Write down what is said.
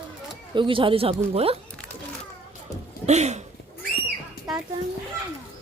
여기 자리 잡은 거야? 나도.